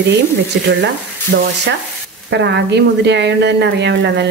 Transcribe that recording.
വെച്ചിട്ടുള്ള ദോശ. ഇപ്പം റാഗി മുതിര ആയതുകൊണ്ട് തന്നെ അറിയാമല്ലോ, നല്ല